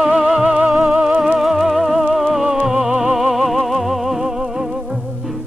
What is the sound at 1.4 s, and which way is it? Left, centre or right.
Music, centre.